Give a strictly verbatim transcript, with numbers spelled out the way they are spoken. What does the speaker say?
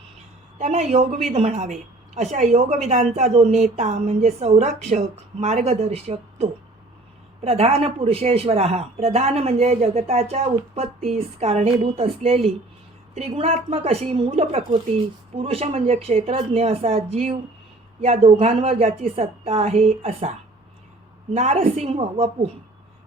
त्यांना योगविद म्हणावे. अशा योगविदांचा जो नेता म्हणजे संरक्षक, मार्गदर्शक तो. प्रधान पुरुषेश्वरः. प्रधान म्हणजे जगताच्या उत्पत्तीस कारणीभूत असलेली त्रिगुणात्मक अशी मूल प्रकृती, पुरुष म्हणजे क्षेत्रज्ञ असा जीव, या दोघांवर ज्याची सत्ता आहे असा. नारसिंह वपु.